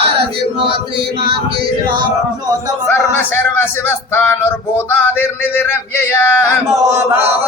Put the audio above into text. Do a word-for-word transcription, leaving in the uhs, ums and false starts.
సర్వ సర్వ శివస్థానుర్భూతాదిర్నిధిరవ్యయ.